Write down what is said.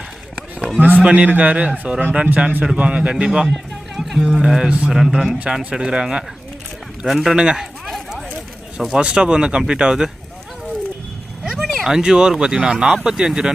So miss பண்ணியிருக்காரு. So 2 run chance எடுப்பாங்க கண்டிப்பாக. 2 ரன் சான்ஸ் எடுக்கிறாங்க. 2 ரன்னுங்க. So first half வந்து கம்ப்ளீட் ஆகுது. 5 ஓவருக்கு பார்த்தீங்கன்னா 45 ரன்.